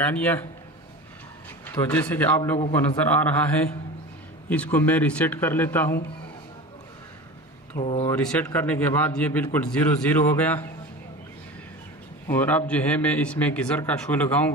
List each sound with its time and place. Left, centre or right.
0.0 s a man's voice: centre
1.9 s a man's voice: centre
4.5 s a man's voice: centre
7.7 s speech: left
8.1 s a man's voice: centre
12.3 s a man's voice: centre